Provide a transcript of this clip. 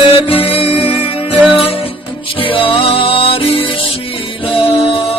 Piglia, schiarisci.